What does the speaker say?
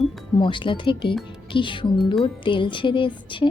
মশলা থেকে কি সুন্দর তেল ছেড়ে এসছে।